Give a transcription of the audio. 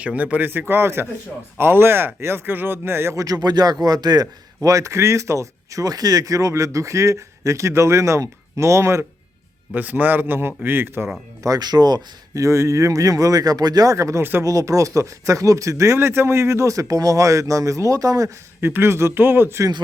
Не пересікався. Але я скажу одне, я хочу подякувати White Crystals, чуваки, які роблять духи, які дали нам номер безсмертного Віктора. Так що їм велика подяка, тому що це було просто. Це хлопці дивляться мої відоси, допомагають нам із лотами, і плюс до того цю інформацію.